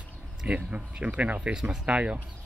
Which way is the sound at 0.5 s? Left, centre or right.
Right.